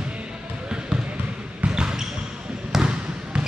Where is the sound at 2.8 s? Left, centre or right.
Right.